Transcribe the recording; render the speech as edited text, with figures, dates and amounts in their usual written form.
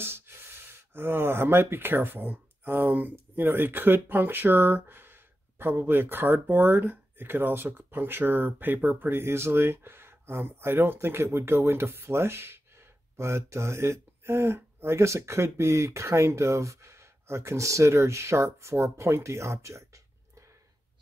I might be careful. You know, it could puncture probably a cardboard. It could also puncture paper pretty easily. I don't think it would go into flesh, but I guess it could be kind of considered sharp for a pointy object.